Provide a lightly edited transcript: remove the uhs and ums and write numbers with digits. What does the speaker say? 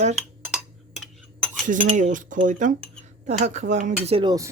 Süzme yoğurt koydum. Daha kıvamı güzel olsun.